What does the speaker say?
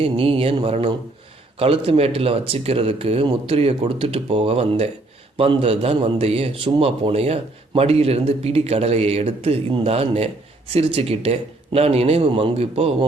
நீ ஏன் வரணும்? கழுத்து மேட்டில் வச்சுக்கிறதுக்கு முத்திரையை கொடுத்துட்டு போக வந்தேன். வந்தது தான் வந்தையே, சும்மா போனையா? மடியிலிருந்து பிடி கடலையை எடுத்து இந்தான்னே சிரிச்சுக்கிட்டே. நான் நினைவு மங்குப்போ.